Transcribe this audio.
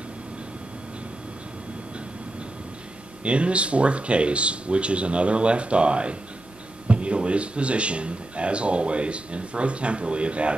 In this fourth case, which is another left eye, the needle is positioned, as always, inferotemporally about